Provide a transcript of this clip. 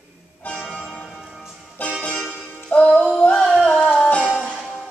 Oh.